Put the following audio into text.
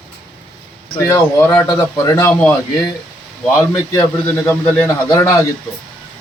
ಹೋರಾಟದ ಪರಿಣಾಮವಾಗಿ ವಾಲ್ಮೀಕಿ ಅಭಿವೃದ್ಧಿ ನಿಗಮದಲ್ಲಿ ಏನು ಹಗರಣ ಆಗಿತ್ತು.